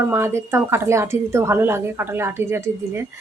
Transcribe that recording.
মা দেখতাম কাঁঠালে আঠি দিতে ভালো লাগে, কাঁঠালে আঠি টাঠি দিলে।